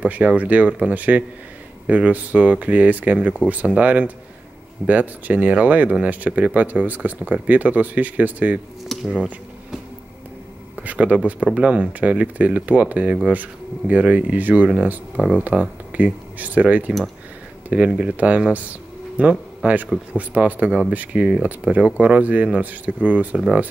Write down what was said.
Aš ją uždėjau ir panašiai, ir su klijais kembriku užsandarint, bet čia nėra laidų, nes čia prie pat jau viskas nukarpyta tos fyškės, tai žodžiu. Kažkada bus problemų, čia lyg tai lituota, jeigu aš gerai įžiūriu, nes pagal tą tokį išsiraitymą. Tai vėlgi litavimas, nu, aišku, užspausta gal biškį atspariau korozijai, nors iš tikrųjų svarbiausia.